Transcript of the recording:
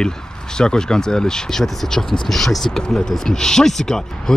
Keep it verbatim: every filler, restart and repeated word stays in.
Ich sag euch ganz ehrlich, ich werde es jetzt schaffen. Ist mir scheißegal, Alter. Ist mir scheißegal.